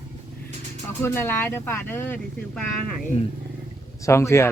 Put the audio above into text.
ขอบคุณหลายๆเด้อป้าเด้อที่ซื้อปลาให้ สองเทื่อ